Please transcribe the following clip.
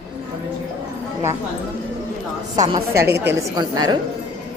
ఇలా సమస్య అడిగి తెలుసుకుంటున్నారు.